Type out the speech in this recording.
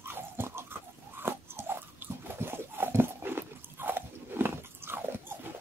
(no speech)